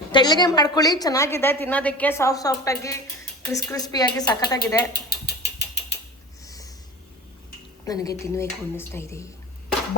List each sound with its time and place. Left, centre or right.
0.1 s a woman's voice: centre
4.9 s ratchet: left
6.4 s a sound: centre
7.9 s a woman's voice: centre